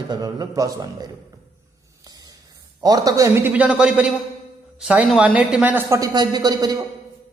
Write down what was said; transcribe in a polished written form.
Plus 1 by root 2। Or ତାକୁ ଏମିତି ବି ଜଣେ କରିପାରିବ, sin 180 minus 45 ବି କରିପାରିବ।